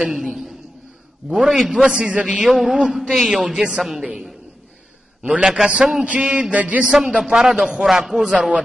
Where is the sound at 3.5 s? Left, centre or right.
Right.